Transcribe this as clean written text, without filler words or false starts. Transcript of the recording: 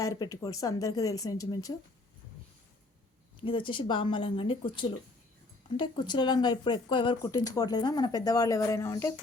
శారీ పెట్టుకోవచ్చు, అందరికీ తెలుసు ఇంచుమించు. ఇది వచ్చేసి బామ్మ లంగా అండి. కుచ్చులు అంటే కుచ్చుల లంగా ఇప్పుడు ఎక్కువ ఎవరు కుట్టించుకోవట్లేదు, కానీ మన పెద్దవాళ్ళు ఎవరైనా ఉంటే.